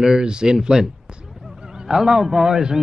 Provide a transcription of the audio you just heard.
In Flint. Hello, boys and